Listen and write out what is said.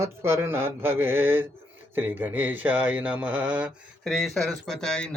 స్మరణాత్ భవేత్. శ్రీ గణేశాయ నమః. శ్రీ సరస్వతాయ.